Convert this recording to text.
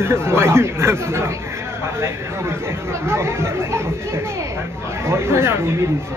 Why you laughing?